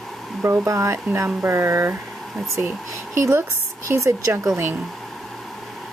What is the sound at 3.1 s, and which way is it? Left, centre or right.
Speech, right.